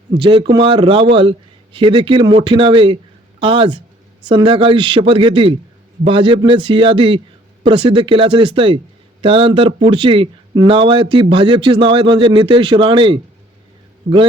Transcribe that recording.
जयकुमार रावल हे देखील मोठी नावे आज संध्याकाळी शपथ घेतील. भाजपनेच ही यादी प्रसिद्ध केल्याचं दिसतंय. त्यानंतर पुढची नाव आहे ती भाजपचीच नाव आहेत, म्हणजे नितेश राणे.